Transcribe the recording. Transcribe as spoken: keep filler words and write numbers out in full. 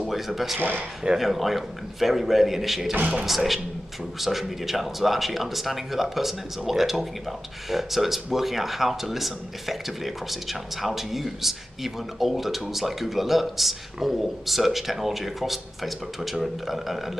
Always the best way. Yeah. You know, I very rarely initiate any conversation through social media channels without actually understanding who that person is or what Yeah. they're talking about. Yeah. So it's working out how to listen effectively across these channels, how to use even older tools like Google Alerts mm. or search technology across Facebook, Twitter, and, and, and